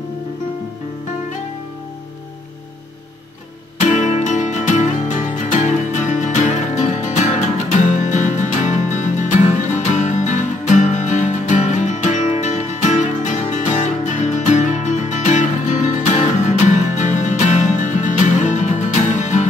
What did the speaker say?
(no speech)